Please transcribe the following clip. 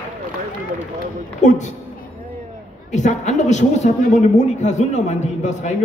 Und ich sag, andere Shows hatten immer eine Monika Sundermann, die ihnen was reingebracht.